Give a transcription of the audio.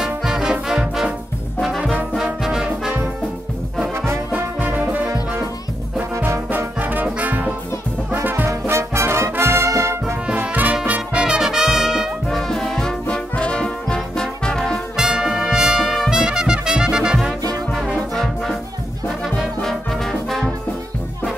(no speech)